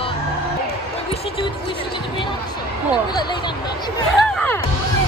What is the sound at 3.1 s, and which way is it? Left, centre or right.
Speech, centre.